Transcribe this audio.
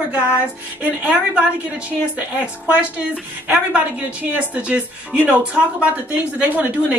Guys, and everybody get a chance to ask questions. Everybody get a chance to just, you know, talk about the things that they want to do in their